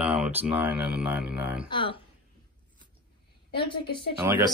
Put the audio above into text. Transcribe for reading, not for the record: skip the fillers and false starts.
No, it's 9 out of 99. Oh. It looks like a And like I